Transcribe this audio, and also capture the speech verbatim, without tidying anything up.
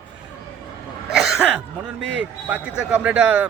म्हणून मी बाकीचं कॉम्रेड.